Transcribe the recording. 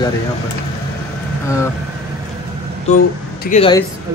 जा रहे हैं यहाँ पर। तो ठीक है गाइस।